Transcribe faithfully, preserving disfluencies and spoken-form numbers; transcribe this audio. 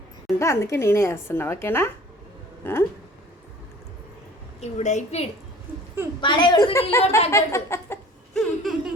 అంటే అందుకే నేనే వేస్తున్నా, ఓకేనా? ఆ? ఇప్పుడు అయిపోయాడు. పడేయకూడదు, నీళ్ళు కూడా తాగకూడదు.